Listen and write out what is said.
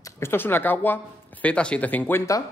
Esto es una Kawa Z750.